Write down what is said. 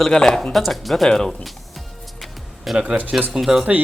లేకుండా చక్కగా తయారవుతుంది. ఇలా క్రష్ చేసుకున్న తర్వాత.